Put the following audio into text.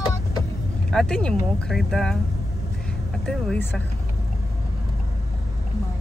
А ты не мокрый, да. А ты высох.